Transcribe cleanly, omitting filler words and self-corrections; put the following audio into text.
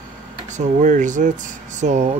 So where is it? So.